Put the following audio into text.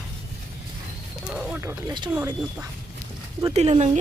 Total ಎಷ್ಟು ನೋಡಿದ್ನಪ್ಪ, ಗೊತ್ತಿಲ್ಲ ನನಗೆ.